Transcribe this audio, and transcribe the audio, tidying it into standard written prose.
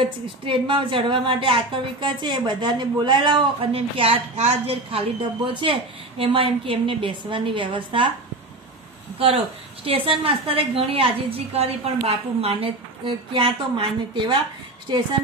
ટ્રેનમાં ચડવા માટે આકર વિકર છે એ બધાને બોલાવી લાવો અને એમ કે આ જે ખાલી ડબ્બો છે એમાં એમ કે એમને બેસવાની વ્યવસ્થા કરો. સ્ટેશન માસ્તરે ઘણી આજીજી કરી, પણ બાપુ માને ક્યાં તો માને તેવા. સ્ટેશન.